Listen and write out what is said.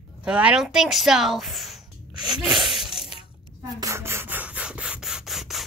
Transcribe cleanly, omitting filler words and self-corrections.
Oh, I don't think so.